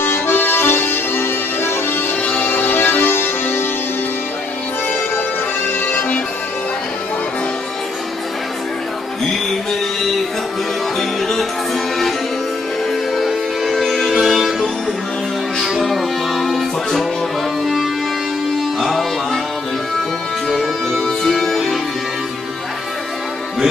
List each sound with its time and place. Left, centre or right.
0.0 s accordion: left
2.2 s music: left
2.5 s music: left
5.8 s music: left
9.5 s music: centre
13.1 s music: centre
18.8 s music: centre
20.5 s music: centre